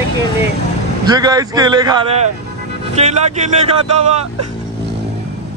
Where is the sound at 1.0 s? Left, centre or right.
Centre.